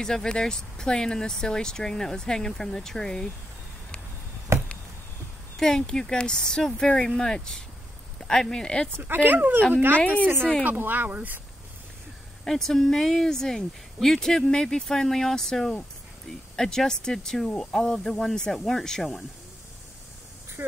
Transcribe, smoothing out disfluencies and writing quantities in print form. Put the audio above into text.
He's over there playing in the silly string that was hanging from the tree. Thank you guys so very much. I mean, it's been I can't believe we got this in a couple hours. It's amazing. YouTube maybe finally also adjusted to all of the ones that weren't showing. True.